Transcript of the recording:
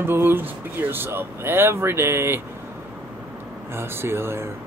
Booze, be yourself every day. I'll see you later.